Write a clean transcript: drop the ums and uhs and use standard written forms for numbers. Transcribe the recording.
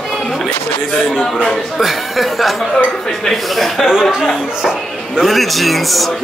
Ik herinner je niet, bro. No jeans. Billie Jeans.